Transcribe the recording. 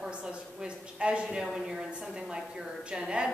Course list, which, as you know, when you're in something like your gen ed